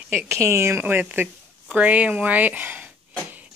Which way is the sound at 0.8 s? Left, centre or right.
Right.